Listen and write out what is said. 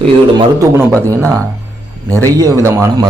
இதோட மருத்துவ குணம் பார்த்திங்கன்னா நிறைய விதமான